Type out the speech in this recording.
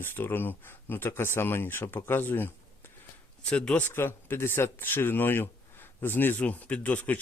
Сторону. Ну, така сама ніша показую. Це доска 50 шириною, знизу під доскою.